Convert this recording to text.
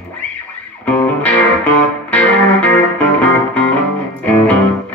(no speech)